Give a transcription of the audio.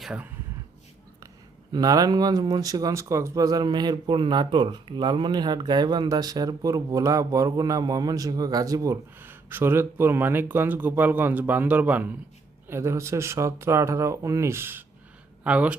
নারায়ণগঞ্জ, মুন্সিগঞ্জ, কক্সবাজার, মেহেরপুর, নাটোর, লালমনিরহাট, গাইবান্ধা, শেরপুর, ভোলা, বরগুনা, ময়মনসিংহ, গাজীপুর, শরীয়তপুর, মানিকগঞ্জ, গোপালগঞ্জ, বান্দরবান, এদের হচ্ছে 17, 18, 19 আগস্ট।